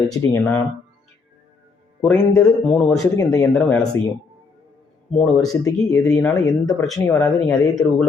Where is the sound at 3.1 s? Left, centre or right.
Centre.